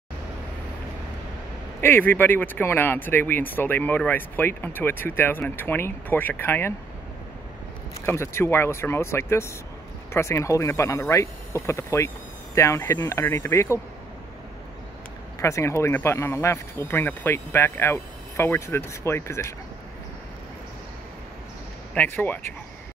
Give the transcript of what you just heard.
Hey everybody, what's going on? Today we installed a motorized plate onto a 2020 Porsche Cayenne. Comes with two wireless remotes like this. Pressing and holding the button on the right will put the plate down hidden underneath the vehicle. Pressing and holding the button on the left will bring the plate back out forward to the displayed position. Thanks for watching.